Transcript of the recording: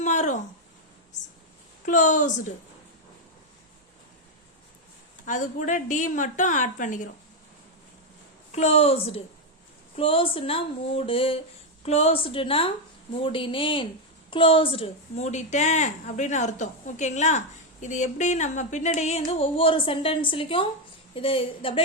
மாறும்? க்ளோஸ்டு. அது கூட டி மட்டும் ஆட் பண்ணிக்கிறோம். க்ளோஸ்டு. க்ளோஸ்னா மூடு, க்ளோஸ்டுனா மூடினேன், க்ளோஸ்டு மூடிட்டேன் அப்படின்னு அர்த்தம். ஓகேங்களா? இது எப்படி நம்ம பின்னாடியே வந்து ஒவ்வொரு சென்டென்ஸ்லையும் இதை அப்படியே.